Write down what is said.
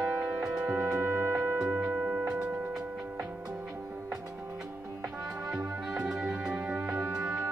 (no speech)